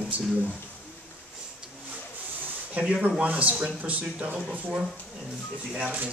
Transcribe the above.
Absolument. Have you ever won a sprint pursuit double before? And if you haven't,